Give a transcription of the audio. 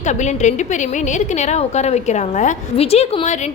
கபிலன் ரெண்டு பேரையுமே நேருக்கு நேராக உட்கார வைக்கிறாங்க. விஜயகுமார் ரெண்டு